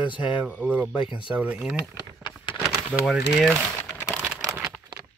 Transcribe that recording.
It does have a little baking soda in it, but what it is,